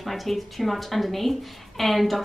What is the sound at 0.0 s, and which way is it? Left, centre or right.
Speech, centre.